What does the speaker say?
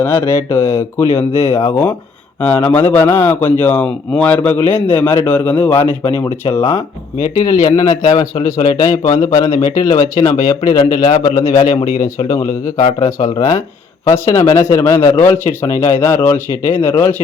Rate கூலி வந்து ஆகும். நம்ம வந்து பார்த்தோன்னா கொஞ்சம் 3000 ரூபாய்க்குள்ளேயே இந்த மாதிரி டோருக்கு வந்து வார்னிஷ் பண்ணி முடிச்சிடலாம். மெட்டீரியல் என்னென்ன தேவைன்னு சொல்லிட்டேன். இப்போ வந்து பாருங்கள், இந்த மெட்டீரியலை வச்சு நம்ம எப்படி ரெண்டு லேபர்லேருந்து வேலையை முடிக்கிறேன்னு சொல்லிட்டு உங்களுக்கு காட்டுறேன், சொல்கிறேன். ஃபஸ்ட்டு நம்ம என்ன செய்யணும், இந்த ரோல் ஷீட் சொன்னீங்களா, இதுதான் ரோல் ஷீட்டு. இந்த ரோல் ஷீட்.